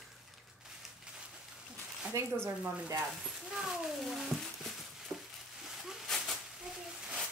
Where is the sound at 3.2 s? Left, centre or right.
Centre.